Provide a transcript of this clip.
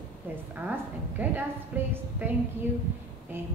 Bless us and guide us, please. Thank you. Amen.